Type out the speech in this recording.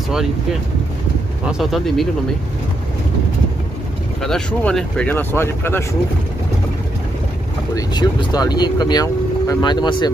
Soja aí, porque nossa, soltando de milho no meio. Por causa da chuva, né? Perdendo a soja por causa da chuva. Coletivo, pistolinha e caminhão. Faz mais de uma semana.